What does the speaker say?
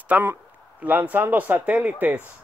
Están lanzando satélites.